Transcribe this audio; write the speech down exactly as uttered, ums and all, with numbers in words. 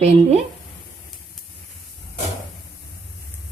అయిపోయింది.